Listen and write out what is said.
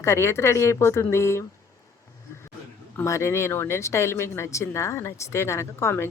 Curry అయితే ready అయిపోతుంది. మరి నేను వండిన స్టైల్ మీకు నచ్చిందా? నచ్చితే కనుక కామెంట్.